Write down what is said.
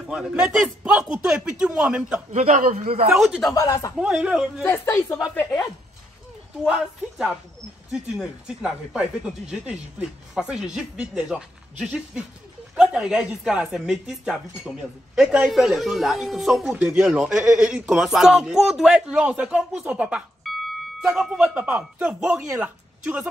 Métis, prends couteau et puis tue-moi en même temps. Je t'ai refusé ça. C'est où tu t'en vas là, ça? Moi, il est refusé. C'est ça, il s'en va faire. Et toi, si tu n'arrives pas à faire ton truc, je vais te gifler. Parce que je gifle vite les gens. Je gifle vite. Quand tu as regardé jusqu'à là, c'est Métis qui a vu pour tomber enceinte. Et quand il fait les choses là, son cou devient long et il commence à Son cou doit être long, c'est comme pour son papa. C'est comme pour votre papa. Ce vaut rien là. Tu ressembles.